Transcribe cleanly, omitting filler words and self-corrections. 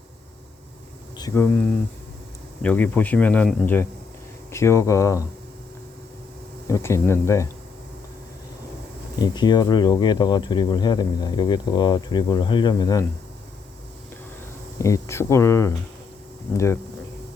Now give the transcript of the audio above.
지금 여기 보시면은 이제 기어가 이렇게 있는데 이 기어를 여기에다가 조립을 해야 됩니다. 여기에다가 조립을 하려면은 이 축을 이제